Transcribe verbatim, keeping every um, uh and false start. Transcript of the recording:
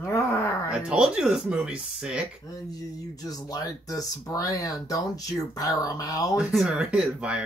I told you this movie's sick. You, you just like this brand, don't you, Paramount? Right,